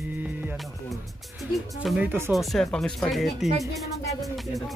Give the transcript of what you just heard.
Ano, tomato sauce yan, pang spaghetti. Card niya naman gagamitin ko.